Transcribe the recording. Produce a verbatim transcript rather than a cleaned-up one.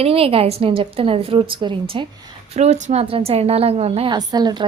Anyway guys, నేను చెప్తున్నది fruits గురించే. ఫ్రూట్స్ మాత్రం చండాలంగా ఉన్నాయి అస్సలు. ట్రై.